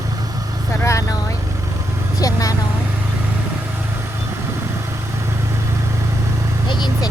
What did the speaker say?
สาราน้อย เชียงนาน้อย ได้ยินเสียง